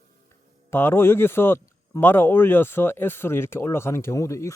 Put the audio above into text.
바로 여기서 말아 올려서 S로 이렇게 올라가는 경우도.